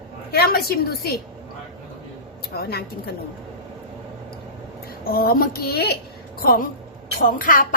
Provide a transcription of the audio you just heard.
ที่รักมาชิมดูสิ อ๋อนางกินขนม อ๋อ เมื่อกี้ของคาป